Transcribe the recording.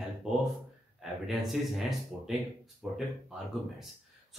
Help of evidences and supportive arguments.